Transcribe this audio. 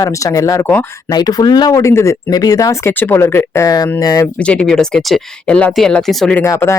ஆரம்பிச்சிட்டாங்க எல்லாருக்கும். நைட்டு ஃபுல்லா ஓடிந்தது. மேபி இதுதான் ஸ்கெட்ச் போல இருக்கு, விஜய் டிவியோட ஸ்கெட்ச். எல்லாத்தையும் எல்லாத்தையும் சொல்லிடுங்க, அப்பதான்.